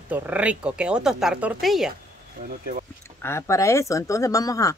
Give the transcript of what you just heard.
Rico, que o tostar tortilla. Bueno, que va. Ah, para eso. Entonces vamos a